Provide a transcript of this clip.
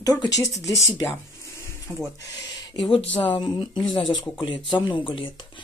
Только чисто для себя. Вот. И вот за, не знаю, за сколько лет, за много лет.